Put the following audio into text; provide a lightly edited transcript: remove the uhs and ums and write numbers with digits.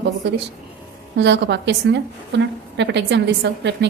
Book తీసి నువ్వు చదువుకో, పక్కేస్తుందిగా. పునః రేపటి ఎగ్జామ్ తీస్తావు రేపు.